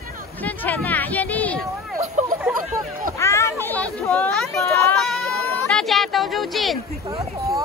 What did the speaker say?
认诚啊，愿力。阿弥陀佛，大家都入境。